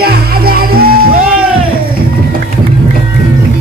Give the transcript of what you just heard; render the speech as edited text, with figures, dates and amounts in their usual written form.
Ada.